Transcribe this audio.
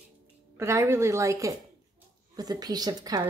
But I really like it with a piece of card.